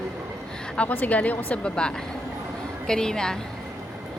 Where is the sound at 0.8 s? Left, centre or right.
Left.